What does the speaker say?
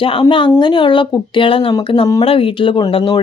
അമ്മ അങ്ങനെയുള്ള കുട്ടികളെ നമുക്ക് നമ്മുടെ വീട്ടിൽ കൊണ്ടുവന്നുകൂടെ?